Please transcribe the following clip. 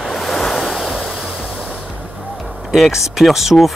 Expire, souffle.